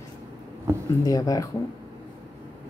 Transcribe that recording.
De abajo.